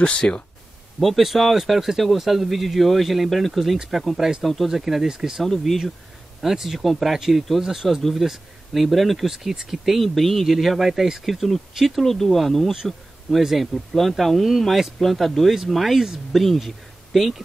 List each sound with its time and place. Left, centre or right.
0.0 s speech: centre
0.9 s speech: centre
4.0 s speech: centre
4.6 s speech: centre
5.4 s speech: centre
12.0 s speech: centre